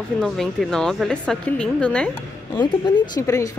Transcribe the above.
R$ 9,99. Olha só que lindo, né? Muito bonitinho pra gente.